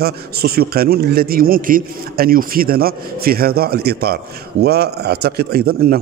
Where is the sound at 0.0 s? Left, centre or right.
Right.